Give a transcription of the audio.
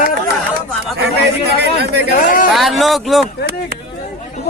আর লোক লোক।